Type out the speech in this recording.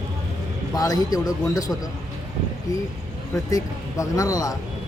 बाळही तेवढं गोंडस होतं की प्रत्येक बघणाऱ्याला.